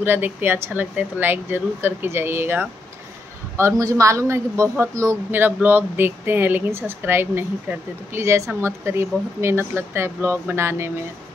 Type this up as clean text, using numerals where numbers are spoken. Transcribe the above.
पूरा देखते हैं, अच्छा लगता है तो लाइक ज़रूर करके जाइएगा। और मुझे मालूम है कि बहुत लोग मेरा ब्लॉग देखते हैं लेकिन सब्सक्राइब नहीं करते, तो प्लीज़ ऐसा मत करिए। बहुत मेहनत लगता है ब्लॉग बनाने में।